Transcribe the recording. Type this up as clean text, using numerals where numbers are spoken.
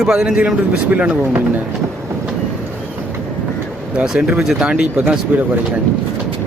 15 kilometre ஸ்பீடில் போகும். முன்ன சென்ட்ரு பீச்சை தாண்டி இப்போ தான் ஸ்பீடை குறைக்கிறாங்க.